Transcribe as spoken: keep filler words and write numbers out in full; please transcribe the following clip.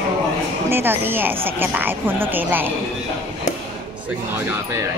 呢度啲嘢食嘅擺盤都幾靚。聖愛咖啡啊！